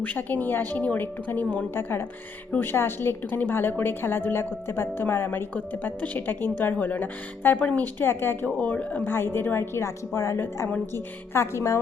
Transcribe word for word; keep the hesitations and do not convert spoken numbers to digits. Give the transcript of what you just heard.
রুষাকে নিয়ে আসিনি, ওর একটুখানি মনটা খারাপ। রুষা আসলে একটুখানি ভালো করে খেলাধুলা করতে পারতো, মারামারি করতে পারতো, সেটা কিন্তু আর হলো না। তারপর মিষ্টু একে একে ওর ভাইদেরও আর কি রাখি পরালো, এমনকি কাকিমাও।